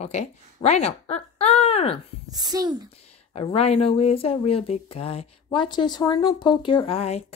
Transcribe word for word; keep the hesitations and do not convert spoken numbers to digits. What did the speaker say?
Okay. Rhino. Uh, uh. Sing. A rhino is a real big guy. Watch his horn, don't poke your eye.